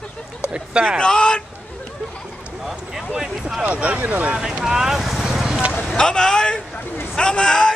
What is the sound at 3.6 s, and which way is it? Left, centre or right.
Speech, right.